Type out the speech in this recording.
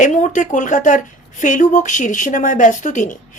এই মুহূর্তে কলকাতার ফেলু বক্সির সিনেমায় ব্যস্ত তিনি।